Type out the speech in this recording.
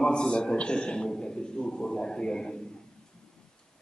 Ma született csecsemőket is túl fogják élni.